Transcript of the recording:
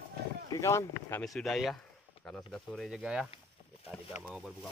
Oke kawan, kami sudah ya, karena sudah sore juga ya. Kita juga mau berbuka.